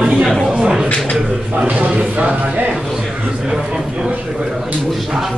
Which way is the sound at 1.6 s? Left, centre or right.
Right.